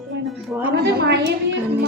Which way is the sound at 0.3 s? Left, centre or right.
Centre.